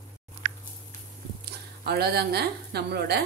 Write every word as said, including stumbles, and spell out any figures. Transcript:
அவ்வளோதாங்க நம்மளோட.